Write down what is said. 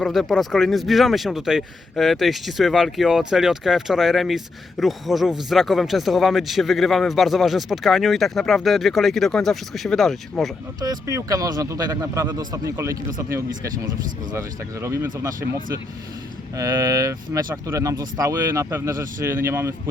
Naprawdę po raz kolejny zbliżamy się do tej ścisłej walki o cel JKF. Wczoraj remis Ruchu Chorzów z Rakowem Częstochowa. My dzisiaj wygrywamy w bardzo ważnym spotkaniu i tak naprawdę dwie kolejki do końca wszystko się wydarzyć może. No to jest piłka nożna, tutaj tak naprawdę do ostatniej kolejki, do ostatniego gwizdka się może wszystko zdarzyć, także robimy co w naszej mocy w meczach, które nam zostały. Na pewne rzeczy nie mamy wpływu.